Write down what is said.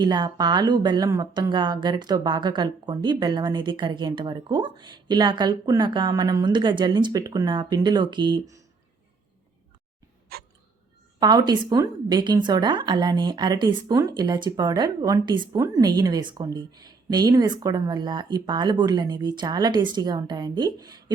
ఇలా పాలు బెల్లం మొత్తంగా గరిటతో బాగా కలుపుకోండి, బెల్లం అనేది కరిగేంత వరకు. ఇలా కలుపుకున్నాక మనం ముందుగా జల్లించి పెట్టుకున్న పిండిలోకి పావు tea spoon baking soda, అలానే అర టీ స్పూన్ ఇలాచి powder, 1 tea spoon నెయ్యిని వేసుకోండి. నెయ్యిని వేసుకోవడం వల్ల ఈ పాల బూరెలు అనేవి చాలా టేస్టీగా ఉంటాయండి.